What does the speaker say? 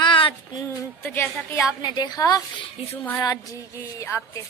हाँ, तो जैसा कि आपने देखा यीशु महाराज जी की आपके।